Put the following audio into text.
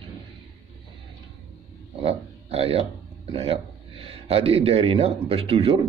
Voilà، هيا هنايا هادي دايرينها باش toujours.